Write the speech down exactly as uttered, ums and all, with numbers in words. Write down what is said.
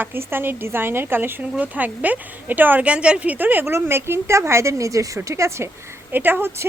পাকিস্তানি ডিজাইনের কালেকশনগুলো থাকবে। এটা অর্গ্যানজার ভিতরে, এগুলো মেকিংটা ভাইদের নিজস্ব, ঠিক আছে? এটা হচ্ছে।